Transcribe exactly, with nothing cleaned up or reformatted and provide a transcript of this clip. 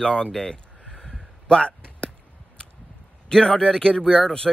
Long day. But do you know how dedicated we are to